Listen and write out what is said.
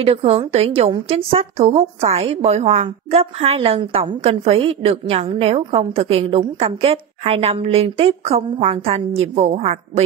Được hưởng tuyển dụng chính sách thu hút phải bồi hoàn gấp 2 lần tổng kinh phí được nhận nếu không thực hiện đúng cam kết. 2 năm liên tiếp không hoàn thành nhiệm vụ hoặc bị.